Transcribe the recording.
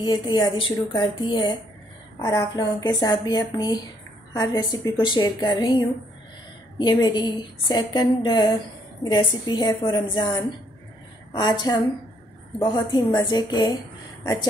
ये तैयारी शुरू कर दी है और आप लोगों के साथ भी अपनी हर रेसिपी को शेयर कर रही हूँ। ये मेरी सेकंड रेसिपी है फॉर रमज़ान। आज हम बहुत ही मज़े के।